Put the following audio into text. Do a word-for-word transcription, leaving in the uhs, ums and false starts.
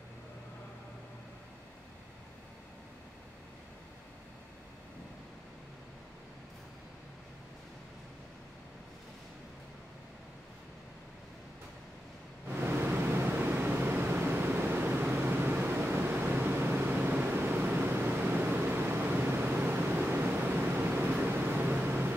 (no speech)